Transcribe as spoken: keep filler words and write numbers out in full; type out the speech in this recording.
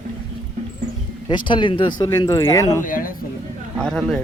ಎಷ್ಟಲ್ಲಿಂದು ಸುಲಿಂದು ಏನು? ಆರಲ್ಲು.